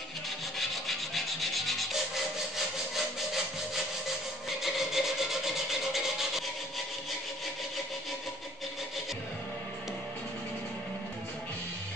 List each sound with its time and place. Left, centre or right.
0.6 s rub: centre
4.7 s rub: centre